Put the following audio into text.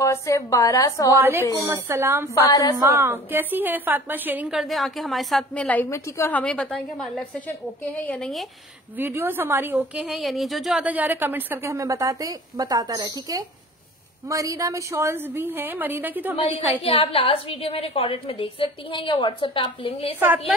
और सिर्फ 1200। वालेकुम अस्सलाम फातिमा, कैसी है फातिमा? शेयरिंग कर दे आके हमारे साथ में लाइव में, ठीक है। और हमें बताएं कि हमारा live session okay है या नहीं है, वीडियोस हमारी ओके है या नहीं है। जो जो आता जा रहा है कमेंट्स करके हमें बताता रहे, ठीक है। मरीना में शॉल्स भी हैं, मरीना की तो हमने दिखाई थी, आप लास्ट वीडियो में रिकॉर्डेड में देख सकती हैं या व्हाट्सएप पे आप लिंक ले सकती हैं।